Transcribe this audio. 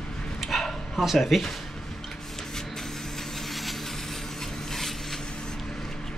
That's heavy.